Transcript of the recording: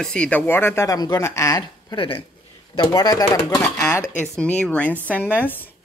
See, the water that I'm gonna add, put it in. The water that I'm gonna add is me rinsing this.